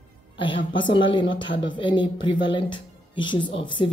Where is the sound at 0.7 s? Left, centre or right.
Left.